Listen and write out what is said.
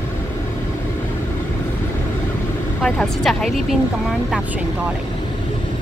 我哋頭先就喺呢邊咁樣搭船過嚟。